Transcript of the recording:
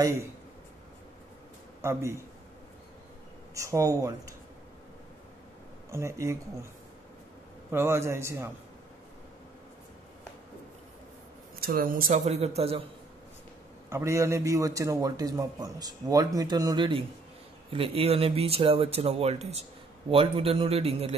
એ, આ બી, 6 વોલ્ટ અને 1 ઓમ. પ્રવાહ જાય છે આમ. ચલો, મુસાફરી કરતા જાઓ. આપણે એ અને બી વચ્ચેનો વોલ્ટેજ માપવાનો છે. વોલ્ટ મીટરનું રીડિંગ એટલે એ અને બી છેડા વચ્ચેનો વોલ્ટેજ. વોલ્ટ મીટરનું રીડિંગ એટલે.